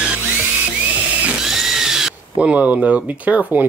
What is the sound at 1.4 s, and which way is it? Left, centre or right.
Drill, centre.